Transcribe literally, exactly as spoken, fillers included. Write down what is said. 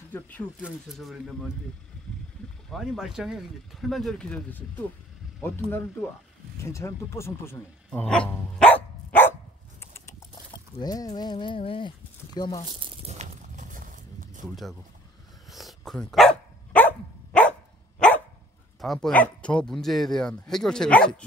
진짜 피부병 있어서 그런데 뭔데 아니 말짱해. 근데 털만 저렇게 젖었어요. 또 어떤 날은 또 괜찮으면 또 뽀송뽀송해. 어. 왜, 왜, 왜, 왜? 귀염아. 놀자고. 그러니까. 다음번에 저 문제에 대한 해결책을.